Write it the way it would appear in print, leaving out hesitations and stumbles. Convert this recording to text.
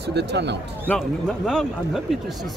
With the turnout? Now I'm happy to see.